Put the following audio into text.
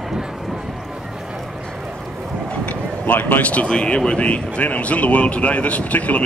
Like most of the airworthy Venoms in the world today, this particular